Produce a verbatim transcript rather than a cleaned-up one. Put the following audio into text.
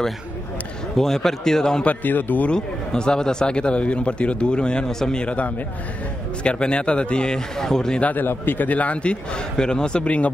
Bon, e partido ta un partido duru. Nos tabata sa ku tabata bira un partido duru, mas nos a mira tambe. Skerpeneta tin oportunidat, el a pika dilanti, pero nos a bringa.